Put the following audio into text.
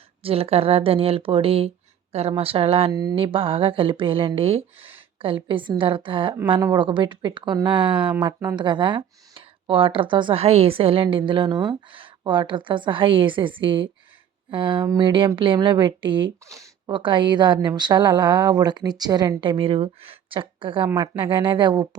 జీలకర్ర, ధనియాల పొడి, గరం మసాలా అన్నీ బాగా కలిపేయాలండి. కలిపేసిన తర్వాత మనం ఉడకబెట్టి పెట్టుకున్న మటన్ ఉంది కదా, వాటర్తో సహా వేసేయాలండి. ఇందులోను వాటర్తో సహా వేసేసి మీడియం ఫ్లేమ్లో పెట్టి ఒక 5-6 నిమిషాలు అలా ఉడకనిచ్చారంటే మీరు చక్కగా మటన్ కానీ అది ఉప్పు.